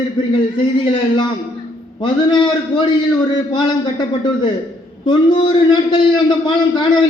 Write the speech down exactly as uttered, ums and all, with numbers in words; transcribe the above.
இருப்பீர்கள் செய்திகளை எல்லாம். பதினாறு கோடியில் ஒரு பாலம் கட்டப்பட்டுள்ளது. தொண்ணூறு நாட்களில் அந்த பாலம் காணவில்லை.